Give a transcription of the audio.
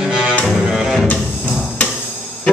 (no speech)